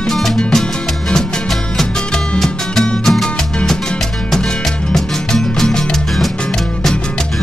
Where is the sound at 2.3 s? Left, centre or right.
Centre.